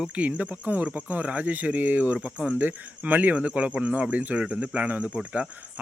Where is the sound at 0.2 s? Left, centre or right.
Right.